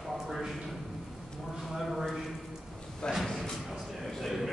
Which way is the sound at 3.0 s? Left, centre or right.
Centre.